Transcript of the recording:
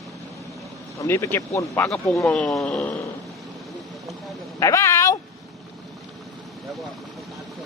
ตอนนี้ไปเก็บอวนปลากระพงมา ได้เปล่า